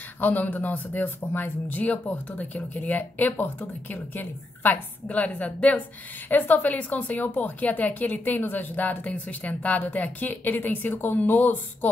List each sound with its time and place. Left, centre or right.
0.2 s a woman's voice: left